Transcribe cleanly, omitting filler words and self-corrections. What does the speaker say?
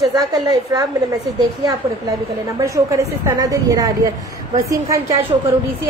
जज़ाकल्लाह इफरा, मैंने मैसेज देख लिया, आपको रिप्लाई भी कर लिया। नंबर शो करे से सना दिल, ये रहा डियर। वसीम खान क्या शो करूँ? डीसी।